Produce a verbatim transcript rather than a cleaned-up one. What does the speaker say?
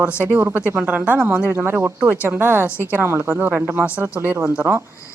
ஒரு செடி உற்பத்தி பண்ணுறோன்னா நம்ம வந்து இந்த மாதிரி ஒட்டு வச்சோம்னா சீக்கிரம் நம்மளுக்கு வந்து ஒரு ரெண்டு மாதத்துல துளிர் வந்துடும்.